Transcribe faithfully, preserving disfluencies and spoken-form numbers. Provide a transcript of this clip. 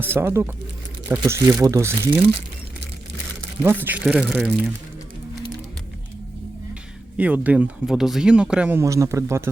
Насадок. Також є водозгін двадцять чотири гривні. І один водозгін окремо можна придбати.